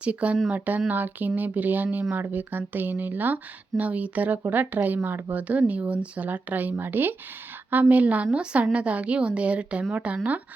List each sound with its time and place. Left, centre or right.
0.0 s a woman's voice: right